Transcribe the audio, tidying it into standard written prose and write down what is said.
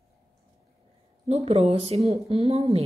No próximo, um aumento.